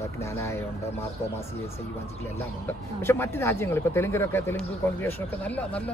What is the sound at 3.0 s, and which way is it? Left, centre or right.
Speech, centre.